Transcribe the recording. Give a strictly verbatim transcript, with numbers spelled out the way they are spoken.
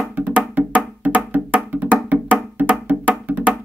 (no speech)